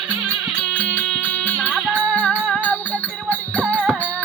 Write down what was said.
நாதா உங்க திருவடிய.